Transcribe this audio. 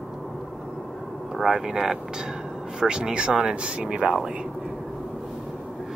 Arriving at First Nissan in Simi Valley.